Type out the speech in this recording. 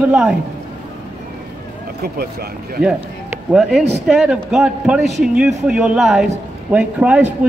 Lied? A couple of times, yeah. Yeah. Well, instead of God punishing you for your lies, when Christ was